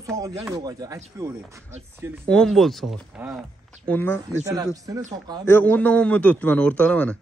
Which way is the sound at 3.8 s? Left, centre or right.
Centre.